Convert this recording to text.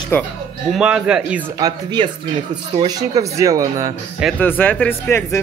Что бумага из ответственных источников сделана. Это за это респект, за